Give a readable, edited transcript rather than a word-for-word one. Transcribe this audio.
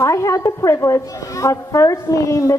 I had the privilege of first meeting Ms.